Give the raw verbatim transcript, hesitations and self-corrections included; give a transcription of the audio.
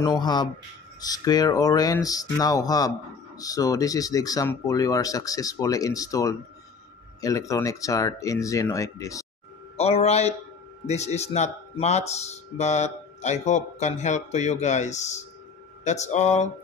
No hub, square orange, now hub. So this is the example you are successfully installed electronic chart in Zeno E C D I S. Alright, this is not much, but I hope can help to you guys. That's all.